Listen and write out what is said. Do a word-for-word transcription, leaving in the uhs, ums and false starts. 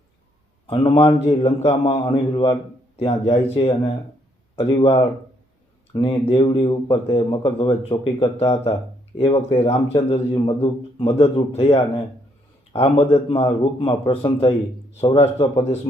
હનુમાનજી લંકામાં અણહિલવાડ ત્યાં જાય છે અને અરિવાળની દેવડી ઉપર તે મકરધ્વજ ચોકી કરતા હતા. એ વખતે રામચંદ્રજી મદદરૂપ થયા અને આ મદદમાં રૂપમાં પ્રસન્ન થઈ સૌરાષ્ટ્ર પ્રદેશમાં.